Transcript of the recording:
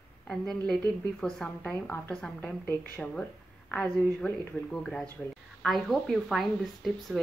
And then let it be for some time. After some time, take shower. As usual, it will go gradually. I hope you find these tips very